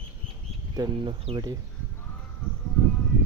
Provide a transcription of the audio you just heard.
Then video.